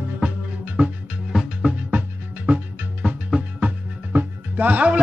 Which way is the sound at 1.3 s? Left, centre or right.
Centre.